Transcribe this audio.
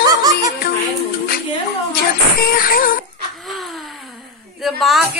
যে মাকে।